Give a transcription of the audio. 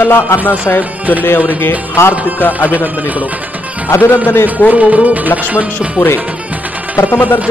ಅಣ್ಣಾ ಸಾಹೇಬ್ ಜೊಲ್ಲೆ ಅವರಿಗೆ ಹಾರ್ದಿಕ ಅಭಿನಂದನೆಗಳು. ಅಭಿನಂದನೆ ಕೋರುವವರು ಲಕ್ಷ್ಮಣ್ ಶಿವಪುರೆ. ಪ್ರಥಮ ದರ್ಜೆ.